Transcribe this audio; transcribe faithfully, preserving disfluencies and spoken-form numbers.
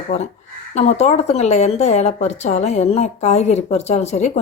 போகிறேன். நம்ம தோட்டத்துங்களில் எந்த இலை பறித்தாலும், என்ன காய்கறி பறித்தாலும் சரி.